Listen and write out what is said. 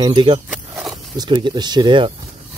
Hand digger. Just got to get this shit out.